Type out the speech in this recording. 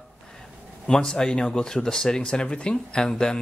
Once I go through the settings and everything, and then